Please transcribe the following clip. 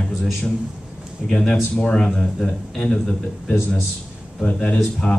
Acquisition. Again, that's more on the end of the business, but that is possible.